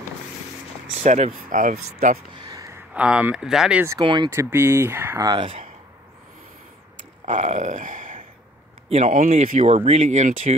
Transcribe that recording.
Set of stuff. That is going to be, you know, only if you are really into